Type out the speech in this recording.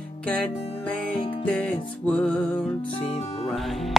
can make this world seem right.